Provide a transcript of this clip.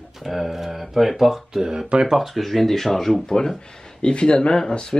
Peu importe ce que je viens d'échanger ou pas, là. Et finalement, ensuite,